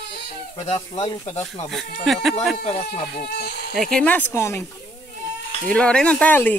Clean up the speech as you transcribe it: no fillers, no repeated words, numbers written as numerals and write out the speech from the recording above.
Um pedaço lá e um pedaço na boca. Um pedaço lá e um pedaço na boca. É quem mais come. E Lorena tá ali.